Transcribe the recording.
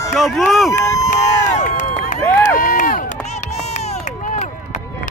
Go blue!